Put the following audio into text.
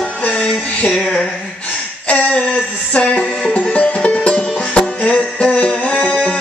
Nothing here is the same. It is.